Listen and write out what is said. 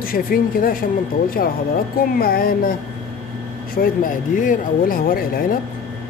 شايفين كده عشان ما نطولش على حضراتكم، معانا شوية مقادير، أولها ورق العنب.